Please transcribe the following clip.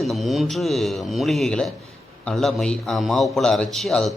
இந்த 3 மூலிகைகளை நல்லா மாவு போல் அரைச்சி அதை.